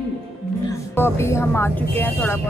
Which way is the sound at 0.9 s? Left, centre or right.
Centre.